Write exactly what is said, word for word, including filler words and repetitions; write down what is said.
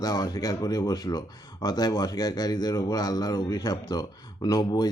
তা অস্বীকার করে বসল। অতএব অস্বীকারীদের ওপর আল্লাহর অভিশপ্ত। নব্বই।